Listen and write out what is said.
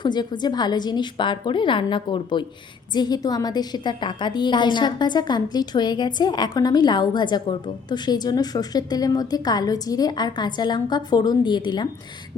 খুঁজে খুঁজে ভালো জিনিস বার করে রান্না করবই, যেহেতু আমাদের সেটা টাকা দিয়ে। লাল শাক ভাজা কমপ্লিট হয়ে গেছে, এখন আমি লাউ ভাজা করব। তো সেই জন্য সর্ষের তেলের মধ্যে কালো জিরে আর কাঁচা লঙ্কা ফোড়ন দিয়ে দিলাম।